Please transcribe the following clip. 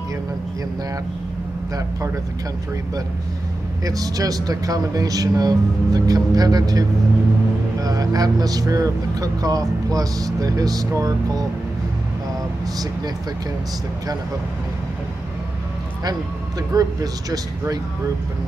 in that part of the country, but it's just a combination of the competitive atmosphere of the Cookoff plus the historical significance that kind of hooked me. And the group is just a great group, and